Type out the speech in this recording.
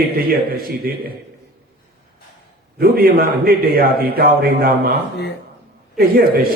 တရက်ပဲရှိသေးတယ်။လူပြည်မှာအနှစ်တရာဒီတာဝတိံသာမှာတရက်ပဲ။